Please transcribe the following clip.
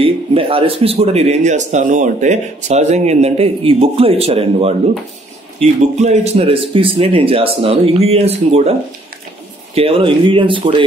ఆ రెసిపీస్ కూడా నేను ఏం చేస్తాను అంటే సహజంగా ఏంటంటే ఈ బుక్లో ఇచ్చారండి వాళ్ళు. ఈ బుక్లో ఇచ్చిన రెసిపీస్నే నేను చేస్తున్నాను. ఇంగ్రీడియంట్స్ని కూడా కేవలం ఇంగ్రీడియంట్స్ కూడా.